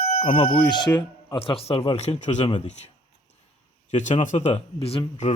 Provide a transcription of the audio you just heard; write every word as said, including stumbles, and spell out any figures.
Ama bu işi Atakslar varken çözemedik. Geçen hafta da bizim.